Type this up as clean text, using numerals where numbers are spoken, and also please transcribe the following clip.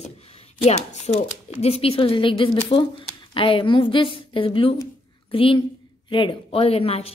Yeah, so this piece was like this before. I moved this, there's blue, green, red, all get matched.